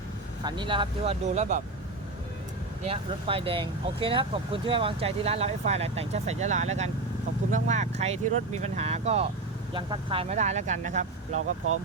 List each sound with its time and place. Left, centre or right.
0.4 s speech: centre
2.8 s speech: right
11.3 s speech: right